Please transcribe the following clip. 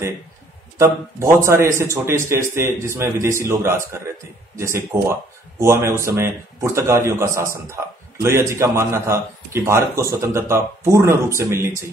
तब बहुत सारे ऐसे छोटे स्टेट्स थे जिसमें विदेशी लोग राज कर रहे थे, जैसे गोवा। गोवा में उस समय पुर्तगालियों का शासन था। लोहिया जी का मानना था कि भारत को स्वतंत्रता पूर्ण रूप से मिलनी चाहिए।